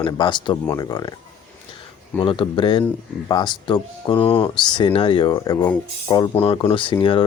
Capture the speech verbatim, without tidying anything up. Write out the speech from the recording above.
মানে বাস্তব মনে করে। মূলত ব্রেন বাস্তব কোনো সিনারিও এবং কল্পনার কোনো সিনারিও।